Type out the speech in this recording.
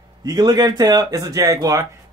You can look at the tail, it's a jaguar.